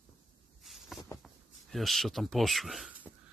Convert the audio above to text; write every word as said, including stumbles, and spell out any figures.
Jeszcze tam poszły.